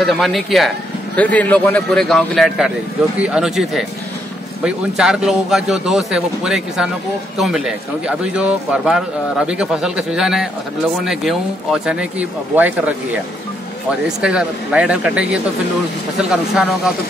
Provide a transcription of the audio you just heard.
जमा नहीं किया है, फिर भी इन लोगों ने पूरे गांव की लाइट काट दी, जो कि अनुचित है। भाई उन 4 लोगों का जो दोष है वो पूरे किसानों को क्यों मिले? क्योंकि अभी जो बार रबी के फसल का सीजन है और सब लोगों ने गेहूं और चने की बुआई कर रखी है और इसका लाइट अगर कटेगी तो फिर उस फसल का नुकसान होगा। तो।